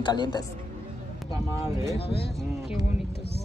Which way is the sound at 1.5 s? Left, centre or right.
Centre.